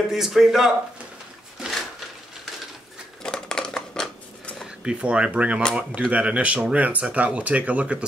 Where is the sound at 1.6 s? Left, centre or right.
Centre.